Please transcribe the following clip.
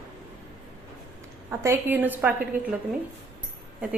आता एक इनोचं पाकिट घेतलं तुम्ही. यात.